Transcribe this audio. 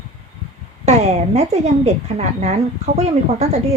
แต่แม้จะยังเด็กขนาดนั้น เขาก็ยังมีความตั้งใจที่